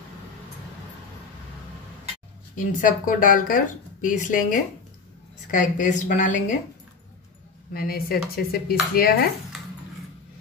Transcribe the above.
इन सबको डालकर पीस लेंगे, इसका एक पेस्ट बना लेंगे। मैंने इसे अच्छे से पीस लिया है।